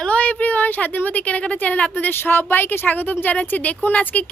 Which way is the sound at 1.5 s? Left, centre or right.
Left.